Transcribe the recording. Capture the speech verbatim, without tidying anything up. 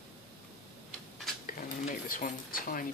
Okay, I'm going to make this one tiny.